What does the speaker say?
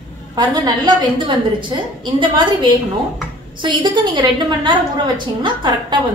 பாருங்க, நல்லா வெந்து வந்துருச்சு. இந்த மாதிரி வேகணும். ஸோ இதுக்கு நீங்க 2 மணி நேரம் ஊற வச்சீங்கன்னா கரெக்டா.